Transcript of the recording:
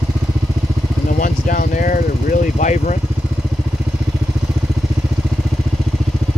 And the ones down there, they're really vibrant.